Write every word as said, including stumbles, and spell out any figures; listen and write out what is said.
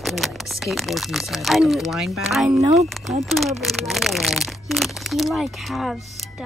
They're like skateboards inside, like a blind bag. I know Papa would like, he, he like has stuff.